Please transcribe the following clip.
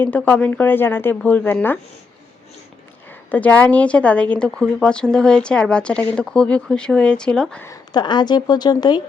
কিন্তু কমেন্ট করে জানাতে ভুলবেন না। তো যারা নিয়েছে তাদের কিন্তু খুবই পছন্দ হয়েছে, আর বাচ্চাটা কিন্তু খুবই খুশি হয়েছিল। তো আজ এ পর্যন্তই।